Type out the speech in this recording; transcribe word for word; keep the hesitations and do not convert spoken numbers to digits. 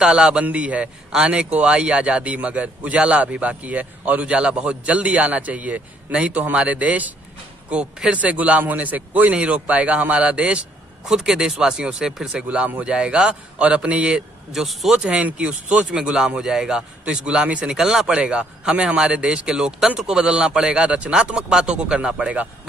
तालाबंदी है। आने को आई आज़ादी मगर उजाला अभी बाकी है, और उजाला बहुत जल्दी आना चाहिए, नहीं तो हमारे देश को फिर से गुलाम होने से कोई नहीं रोक पाएगा। हमारा देश खुद के देशवासियों से फिर से गुलाम हो जाएगा और अपने ये जो सोच है इनकी, उस सोच में गुलाम हो जाएगा। तो इस गुलामी से निकलना पड़ेगा हमें, हमारे देश के लोकतंत्र को बदलना पड़ेगा, रचनात्मक बातों को करना पड़ेगा।